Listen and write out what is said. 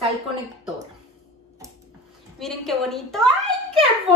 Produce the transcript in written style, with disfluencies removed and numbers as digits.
Está el conector. Miren qué bonito. ¡Ay, qué